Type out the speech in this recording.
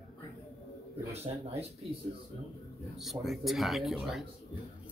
They were sent nice pieces, you know, 20, 30 gram Spectacular. chunks.